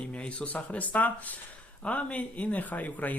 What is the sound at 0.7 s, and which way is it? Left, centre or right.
Speech, left.